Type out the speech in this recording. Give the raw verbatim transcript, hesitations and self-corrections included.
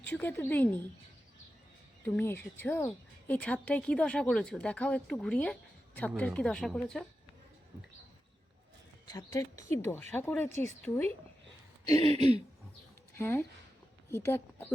কিচ্ছু খেতে দিইনি। তুমি এসেছো, এই ছাদটায় কি দশা করেছো দেখাও একটু ঘুরিয়ে। ছাদটার কি দশা করেছো, ছাদটার কি দশা করেছিস তুই? হ্যাঁ, এটা।